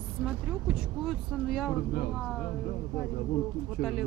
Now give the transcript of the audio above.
Смотрю, кучкуются, но я вот была, парень был, вот Олег.